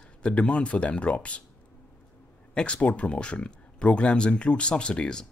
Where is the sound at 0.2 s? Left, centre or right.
Left.